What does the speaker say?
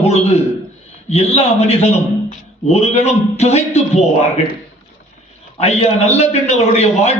பொழுது எல்லா மனிதனும் ஒரு கணம் திகைத்து போவார்கள். ஐயா நல்லகண்ணு அவர்களுடைய வாழ்க்கை.